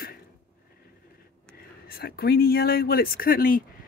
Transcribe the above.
Is that greeny yellow? Well, it's certainly